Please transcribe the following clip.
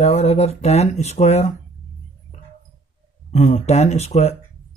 बराबर अगर tan square।